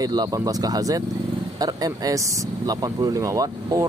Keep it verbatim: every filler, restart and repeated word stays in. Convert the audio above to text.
delapan belas K H Z, R M S delapan puluh lima watt, power.